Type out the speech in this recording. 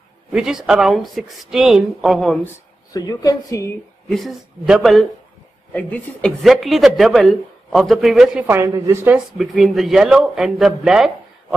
which is around 16 ohms. So you can see this is double, like this is exactly the double of the previously found resistance between the yellow and the black.